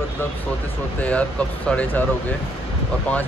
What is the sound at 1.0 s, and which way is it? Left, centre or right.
Speech, centre.